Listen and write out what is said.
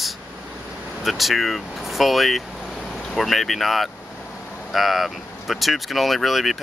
The tube fully, or maybe not. But tubes can only really be